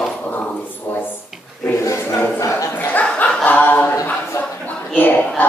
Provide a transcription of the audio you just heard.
Behind this voice. Really, it's amazing. Yeah.